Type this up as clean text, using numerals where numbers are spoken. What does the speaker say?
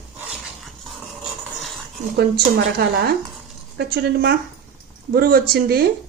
కొంచెం మరగాల. ఇక్కడ చూడండి మా బురుగు వచ్చింది.